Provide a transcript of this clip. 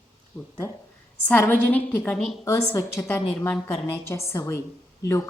उत्तर, सार्वजनिक ठिकाणी अस्वच्छता निर्माण करण्याच्या सवयी. लोक.